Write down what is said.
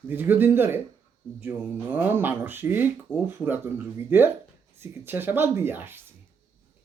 দীর্ঘদিন ধরে যৌন, মানসিক ও পুরাতন রোগীদের চিকিৎসা সেবা দিয়ে আসছি।